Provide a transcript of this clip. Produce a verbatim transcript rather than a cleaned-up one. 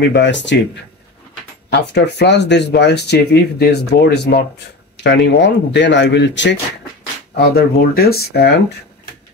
BIOS chip. After flash this BIOS chip, if this board is not turning on, then I will check other voltage and.